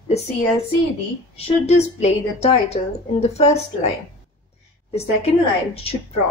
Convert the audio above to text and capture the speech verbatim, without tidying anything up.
The C L C D should display the title in the first line. The second line should prompt.